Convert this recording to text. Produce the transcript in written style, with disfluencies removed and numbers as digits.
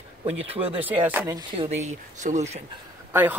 when you threw this acid into the solution. I